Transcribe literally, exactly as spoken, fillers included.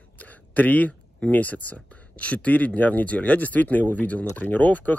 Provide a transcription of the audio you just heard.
Три месяца. Четыре дня в неделю. Я действительно его видел на тренировках.